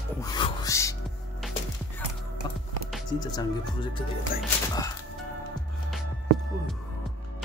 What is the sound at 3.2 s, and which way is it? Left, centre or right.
Speech, centre.